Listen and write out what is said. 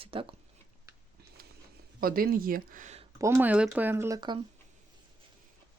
Так? Один є. Помили пензлика.